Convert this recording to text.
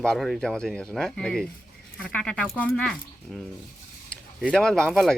বারবার রিটা মাছ নিয়ে আসে না নাকি? আর কাটাটাও কম না। রিটা মাছ বাম্পার লাগে।